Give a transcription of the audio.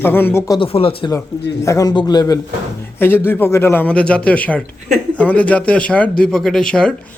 তখন বুক কত ফোলা ছিল, এখন বুক লেভেল। এই যে দুই পকেট আমাদের জাতীয় শার্ট, আমাদের জাতীয় শার্ট, দুই পকেটের শার্ট।